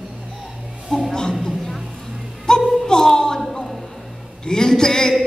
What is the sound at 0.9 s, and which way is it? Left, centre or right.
Music, centre.